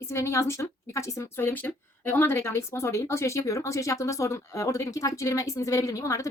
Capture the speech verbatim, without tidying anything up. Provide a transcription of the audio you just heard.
İsimlerini yazmıştım. Birkaç isim söylemiştim. E, onlar da reklam değil, sponsor değil. Alışveriş yapıyorum. Alışveriş yaptığımda sordum. E, orada dedim ki takipçilerime isminizi verebilir miyim? Onlar da tabii.